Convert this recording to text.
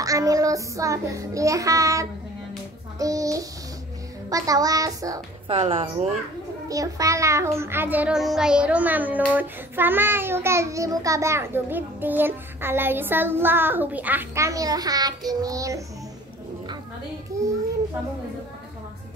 Amilus solihati wa tawasaw falahum ajrun ghairu mamnun. Fama yukadzibuka ba'du biddin alaysallahu bi ahkamil hakimin.